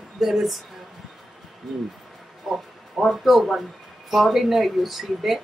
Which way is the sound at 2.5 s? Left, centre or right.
Centre.